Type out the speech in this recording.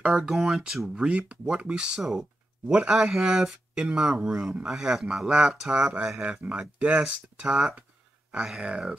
Are going to reap what we sow. What I have in my room, I have my laptop, I have my desktop, I have